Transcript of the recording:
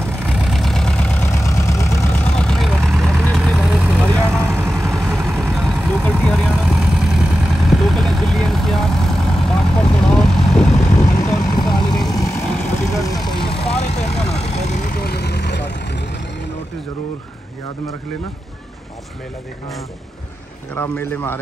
Haryana लोकल्टी, Haryana local है, Delhi NCR, Baghpat, Sonaur, Aligarh, सारे पहलवान आते हैं। ये नोटिस ज़रूर याद में रख लेना। आप मेला देखना हाँ, अगर आप मेले में आ रहे।